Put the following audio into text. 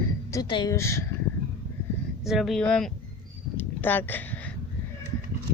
Tutaj już zrobiłem tak.